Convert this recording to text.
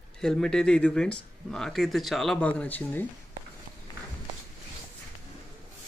Helmet అయితే ఇది friends, నాకైతే చాలా బాగా నచ్చింది.